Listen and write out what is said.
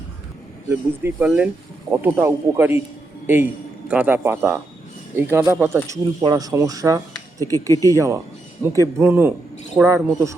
তাহলে বুঝতেই পারলেন কতটা উপকারী এই গাঁদা পাতা। এই গাঁদা পাতা চুল পড়া সমস্যা থেকে কেটে যাওয়া, মুখে ব্রণ ফোড়ার মতো।